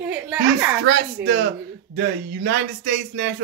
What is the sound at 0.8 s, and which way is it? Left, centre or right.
A man's voice, right.